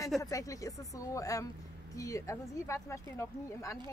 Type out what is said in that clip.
Tatsächlich ist es so, also sie war zum Beispiel noch nie im Anhänger.